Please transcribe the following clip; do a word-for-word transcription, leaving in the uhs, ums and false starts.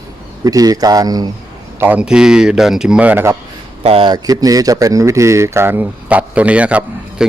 วิธีการตอนที่เดิน trimmer นะครับ แต่คลิปนี้จะเป็นวิธีการตัดตัวนี้นะครับซึ่ง